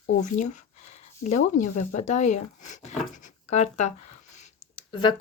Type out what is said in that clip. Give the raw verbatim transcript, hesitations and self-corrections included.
Овнів. Для овнів випадає карта.